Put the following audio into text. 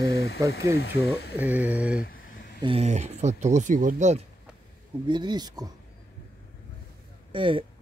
Il parcheggio è fatto così, guardate, con pietrisco e